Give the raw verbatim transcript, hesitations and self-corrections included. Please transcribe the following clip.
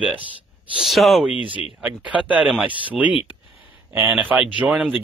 This. So easy. I can cut that in my sleep. And if I join them together,